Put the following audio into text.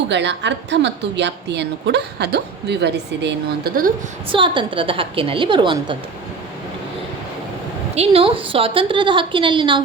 ಇವುಗಳ ಅರ್ಥ ಮತ್ತು ವ್ಯಾಪ್ತಿಯನ್ನು ಕೂಡ ಅದು ವಿವರಿಸಿದೆ ಎನ್ನುವಂಥದ್ದು ಅದು ಸ್ವಾತಂತ್ರ್ಯದ ಹಕ್ಕಿನಲ್ಲಿ ಬರುವಂಥದ್ದು. ಇನ್ನು ಸ್ವಾತಂತ್ರ್ಯದ ಹಕ್ಕಿನಲ್ಲಿ ನಾವು.